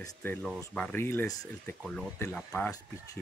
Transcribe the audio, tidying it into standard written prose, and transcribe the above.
Los barriles, el tecolote, la paz,